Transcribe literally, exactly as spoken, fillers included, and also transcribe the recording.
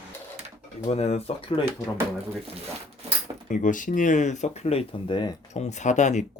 이번에는 서큘레이터로 한번 해보겠습니다. 이거 신일 서큘레이터인데 총 사 단 있고.